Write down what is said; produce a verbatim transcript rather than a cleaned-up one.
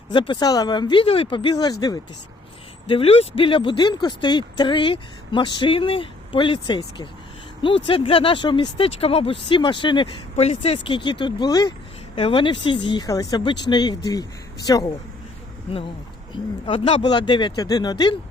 Записала вам відео і побігла ж дивитись. Дивлюсь, біля будинку стоїть три машини поліцейських. Ну, це для нашого містечка, мабуть, всі машини поліцейські, які тут були, е, вони всі з'їхалися. Обично їх дві всього. Ну, одна була дев'ять один один.